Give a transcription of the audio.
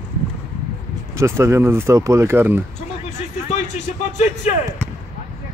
Przestawione zostało pole karne. Czemu wy wszyscy stoicie i się patrzycie?